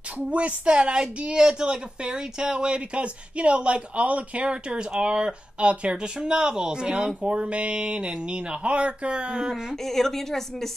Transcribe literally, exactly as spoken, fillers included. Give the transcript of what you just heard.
Twist that idea to like a fairy tale way because, you know, like all the characters are uh, characters from novels. Mm-hmm. Allan Quatermain and Nina Harker. Mm-hmm. It'll be interesting to